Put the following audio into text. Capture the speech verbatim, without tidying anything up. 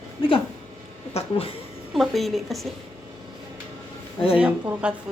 Halika. Takbo. Mapili kasi. Kasi Ay, ay, puro cat food.